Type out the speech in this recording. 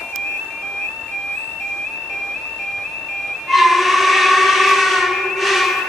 (no speech)